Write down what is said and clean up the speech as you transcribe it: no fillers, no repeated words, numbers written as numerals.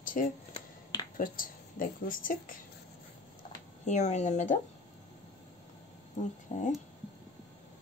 To put the glue stick here in the middle. Okay.